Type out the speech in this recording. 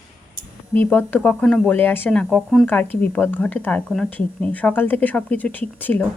বিপদ তো কখনো বলে আসে না, কখন কার কি বিপদ ঘটে তার কোনো ঠিক নেই। সকাল থেকে সব কিছু ঠিক ছিল।